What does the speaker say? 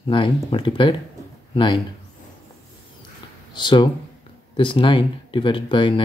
9 multiplied 9. So this 9 divided by